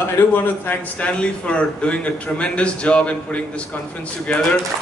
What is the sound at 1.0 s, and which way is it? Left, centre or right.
A man's voice, centre.